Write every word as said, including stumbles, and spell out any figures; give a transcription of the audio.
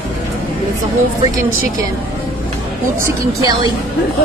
It's a whole freaking chicken. Whole chicken, Kelly.